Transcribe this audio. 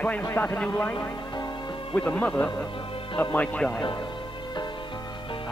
Try and start a new life with the mother of my child.